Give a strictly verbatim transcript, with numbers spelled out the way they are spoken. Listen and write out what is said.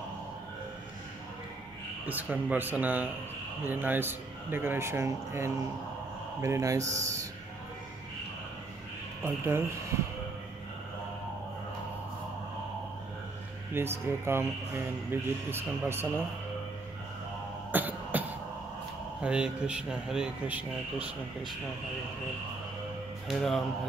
ISKCON Barsana, very nice decoration and very nice altar. Please you come and visit ISKCON Barsana. Hare Krishna, Hare Krishna, Krishna Krishna, Hare Hare, Hare Ram, Hare.